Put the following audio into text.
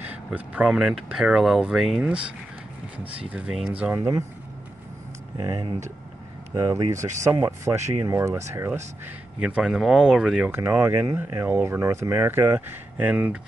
With prominent parallel veins. You can see the veins on them. And the leaves are somewhat fleshy and more or less hairless. You can find them all over the Okanagan and all over North America, and